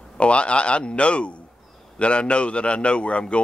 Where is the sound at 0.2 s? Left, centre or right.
Left.